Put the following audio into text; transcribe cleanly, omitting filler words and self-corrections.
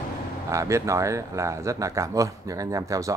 Biết nói là rất là cảm ơn những anh em theo dõi.